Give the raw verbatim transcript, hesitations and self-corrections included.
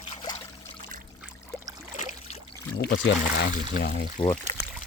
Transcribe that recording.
โอ้ปลาเสื่อมก็ได้พี่น้องเอ้ยปวด